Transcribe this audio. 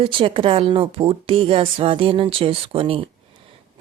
చక్రాలను పూర్తిగా స్వాధీనం చేసుకొని.